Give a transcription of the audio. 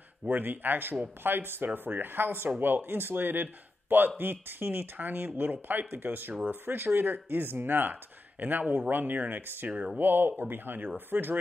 where the actual pipes that are for your house are well insulated, but the teeny tiny little pipe that goes to your refrigerator is not. And that will run near an exterior wall or behind your refrigerator.